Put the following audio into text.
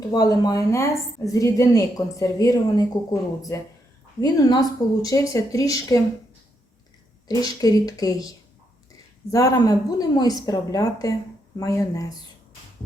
Готували майонез з рідини консервірованої кукурудзи. Він у нас получився трішки, трішки рідкий. Зараз ми будемо ісправляти майонез.